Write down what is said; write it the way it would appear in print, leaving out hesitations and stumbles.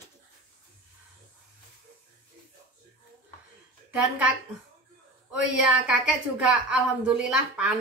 Dan oh iya, kakek juga alhamdulillah panen.